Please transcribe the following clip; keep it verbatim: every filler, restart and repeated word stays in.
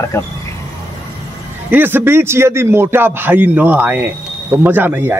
करते हैं। इस बीच यदि मोटा भाई न आए तो मजा नहीं आए।